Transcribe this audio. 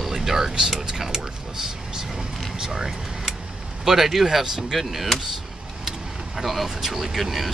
Really dark, so it's kind of worthless. So, sorry. But I do have some good news. I don't know if it's really good news.